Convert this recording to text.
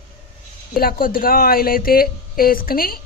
ఇలా కొద్దిగా ఆయిల్ అయితే వేసుకుని.